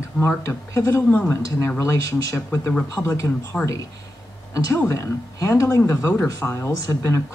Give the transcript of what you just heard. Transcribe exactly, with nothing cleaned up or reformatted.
Marked a pivotal moment in their relationship with the Republican Party. Until then, handling the voter files had been a